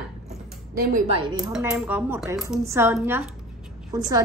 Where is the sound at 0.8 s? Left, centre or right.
Right.